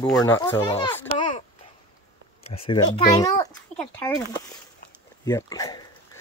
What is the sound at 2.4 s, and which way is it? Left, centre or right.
A child's voice, centre.